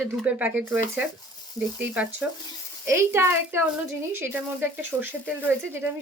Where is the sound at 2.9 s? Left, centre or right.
Right.